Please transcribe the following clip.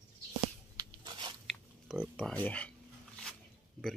Pepaya.